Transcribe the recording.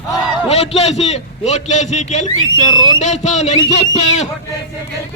ఓట్లేసి ఓట్లేసి గెలిపిస్తే రోడ్డేస్తానని చెప్పే.